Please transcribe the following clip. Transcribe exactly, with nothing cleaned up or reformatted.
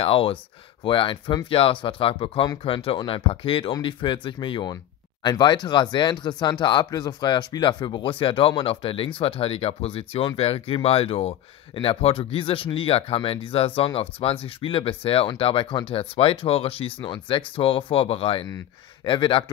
Aus, wo er einen Fünfjahresvertrag bekommen könnte und ein Paket um die vierzig Millionen. Ein weiterer sehr interessanter ablösefreier Spieler für Borussia Dortmund auf der Linksverteidigerposition wäre Grimaldo. In der portugiesischen Liga kam er in dieser Saison auf zwanzig Spiele bisher und dabei konnte er zwei Tore schießen und sechs Tore vorbereiten. Er wird aktuell